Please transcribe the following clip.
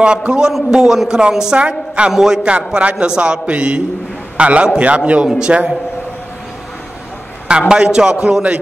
ប់ខ្លួន4ក្នុងសាច់ អាមួយកាត់ផ្ដាច់នៅសល់2។ ឥឡូវប្រាប់ញោមចេះ អា3ជាប់ខ្លួនអី?